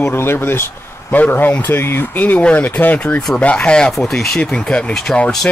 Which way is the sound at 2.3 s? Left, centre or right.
Left.